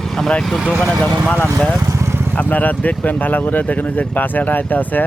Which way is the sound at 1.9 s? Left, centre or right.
Right.